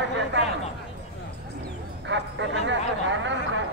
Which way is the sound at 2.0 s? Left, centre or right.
Right.